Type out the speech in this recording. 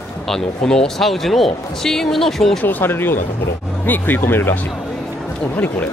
このサウジのチームの表彰されるようなところに食い込めるらしい。お、何これ。